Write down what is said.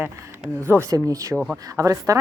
зовсім нічого. А в ресторані.